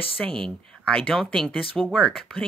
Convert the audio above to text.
Saying, I don't think this will work. Putting